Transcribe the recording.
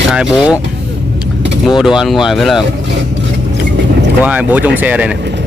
Hai bố mua đồ ăn ngoài với là có hai bố trong xe đây này.